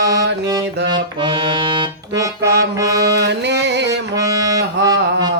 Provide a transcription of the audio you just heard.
नि ध प, तुका म्हणे महा.